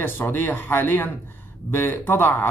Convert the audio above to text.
السعودية حاليا بتضع.